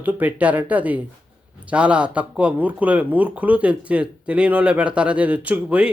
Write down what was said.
పెట్టారంటే అది చాలా తక్కువ మూర్ఖులు తెలియని వాళ్ళే పెడతారు. అది తెచ్చుకుపోయి.